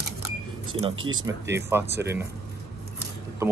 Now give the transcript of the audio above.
Siinä on Kismettiin Fazerin.